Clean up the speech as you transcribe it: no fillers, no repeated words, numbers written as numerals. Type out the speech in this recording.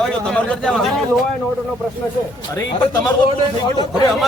તમારું તો પૂરું થઈ ગયું. લો એન્ડ ઓર્ડરનો પ્રશ્ન છે. અરે, એ પણ તમારું તો પૂરું થઈ ગયું. હવે અમારે.